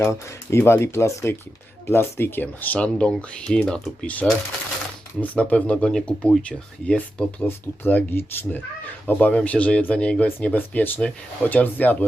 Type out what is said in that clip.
I wali plastikiem. Shandong China tu pisze. Więc na pewno go nie kupujcie. Jest po prostu tragiczny. Obawiam się, że jedzenie jego jest niebezpieczne, chociaż zjadłem.